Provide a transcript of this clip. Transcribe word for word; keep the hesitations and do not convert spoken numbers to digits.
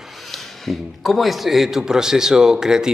¿Cómo es eh, tu proceso creativo?